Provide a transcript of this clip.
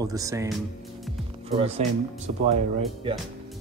The same, from the same supplier, right? Yeah.